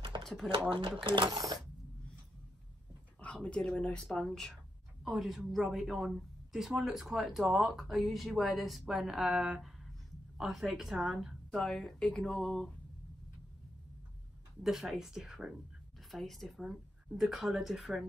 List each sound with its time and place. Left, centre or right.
0.1 s a sound: right
0.7 s speech: right
1.3 s speech: right
3.2 s speech: centre
9.6 s a sound: centre
11.5 s speech: centre
14.6 s speech: centre